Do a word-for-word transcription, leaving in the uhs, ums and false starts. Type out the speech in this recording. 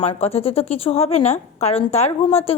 আমার কথাতে তো কিছু হবে না, কারণ তার ঘুমাতে।